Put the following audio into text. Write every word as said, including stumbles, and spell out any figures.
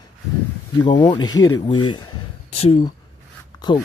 You're gonna want to hit it with two coats.